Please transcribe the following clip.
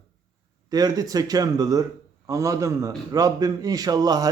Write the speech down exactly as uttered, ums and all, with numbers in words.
Derdi çeken bilir. Anladın mı? Rabbim inşallah.